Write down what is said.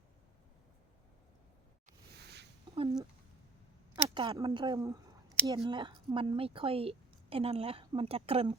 อากาศมันเริ่มเย็นแล้ว มันไม่ค่อยไอ้นั่นแล้ว มันจะเกริน